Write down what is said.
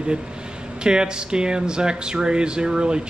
Did CAT scans, x-rays, they really